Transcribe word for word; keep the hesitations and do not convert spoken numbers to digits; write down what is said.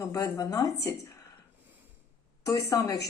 Б дванадцять, той самий, якщо